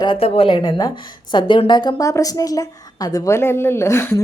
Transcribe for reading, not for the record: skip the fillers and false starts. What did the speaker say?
വരാത്ത പോലെയാണ്. എന്നാൽ സദ്യ ഉണ്ടാക്കുമ്പോൾ ആ പ്രശ്നമില്ല, അതുപോലെ അല്ലല്ലോ.